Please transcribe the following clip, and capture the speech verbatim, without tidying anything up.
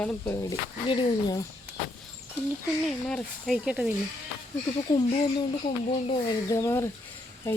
പേടി. ഇല്ലടി കുഞ്ഞാ, കുഞ്ഞിപ്പെണ്ണേ, മാറ്, കഴിക്കട്ടെ നിന്നെ. എനിക്കിപ്പോൾ കൊമ്പ് വന്നുകൊണ്ട് കൊമ്പ് കൊണ്ട് പോകരുത്, മാറ്.